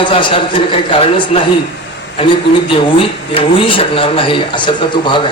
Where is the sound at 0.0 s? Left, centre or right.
Left.